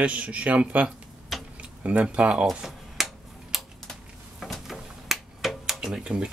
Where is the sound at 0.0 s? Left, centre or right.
Right.